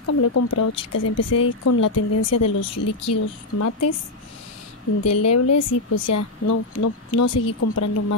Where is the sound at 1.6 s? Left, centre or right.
Left.